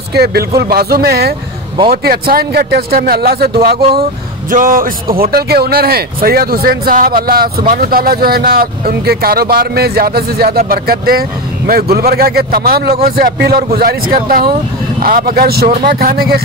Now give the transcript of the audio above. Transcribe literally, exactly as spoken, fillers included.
के बिल्कुल बाजू में है। बहुत ही अच्छा इनका टेस्ट है। मैं अल्लाह से दुआ गो हूँ, जो इस होटल के ओनर हैं सैयद हुसैन साहब, अल्लाह सुब्हानहू तआला जो है ना उनके कारोबार में ज़्यादा से ज़्यादा बरकत दे। मैं गुलबर्गा के तमाम लोगों से अपील और गुजारिश करता हूँ, आप अगर शोरमा खाने के।